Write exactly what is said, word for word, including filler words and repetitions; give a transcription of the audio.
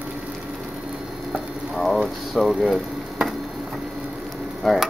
Oh, it looks so good. All right.